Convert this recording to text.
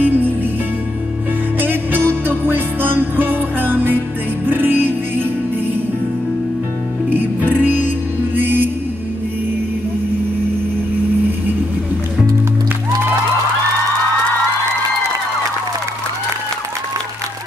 E tutto questo ancora mette i brividi, i brividi.